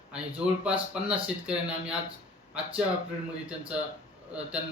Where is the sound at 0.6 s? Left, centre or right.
Centre.